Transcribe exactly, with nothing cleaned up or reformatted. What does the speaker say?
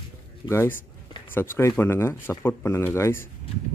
Guys, subscribe பண்ணுங்கள், support பண்ணுங்கள் guys.